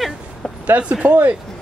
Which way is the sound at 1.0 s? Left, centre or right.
Right.